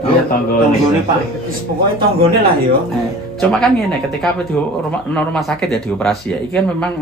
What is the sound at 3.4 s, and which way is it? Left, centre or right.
Speech, centre.